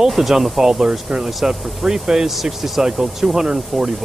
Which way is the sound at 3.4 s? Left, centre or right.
Right.